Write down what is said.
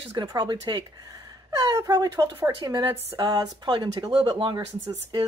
Is going to probably take probably 12 to 14 minutes. It's probably going to take a little bit longer since this is